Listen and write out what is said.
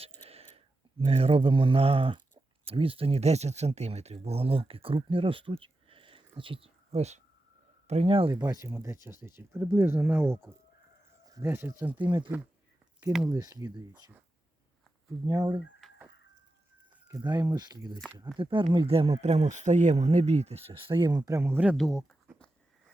Ми робимо на відстані 10 см, бо головки крупні ростуть. Значить, ось прийняли, бачимо, де часничок. Приблизно на око 10 см, кинули слідуюче. Підняли, кидаємо слідуюче. А тепер ми йдемо прямо, встаємо, не бійтеся, стаємо прямо в рядок.